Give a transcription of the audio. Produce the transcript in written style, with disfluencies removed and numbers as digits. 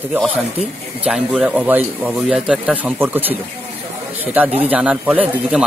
থেকে অশান্তি, জাইমপুরের অবিবাহিত একটা সম্পর্ক ছিল, সেটা দিদি জানার ফলে দিদিকে।